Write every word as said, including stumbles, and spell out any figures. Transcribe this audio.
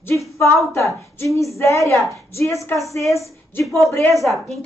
de falta, de miséria, de escassez, de pobreza. Então,